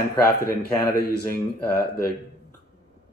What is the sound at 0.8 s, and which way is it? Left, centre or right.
Speech, left.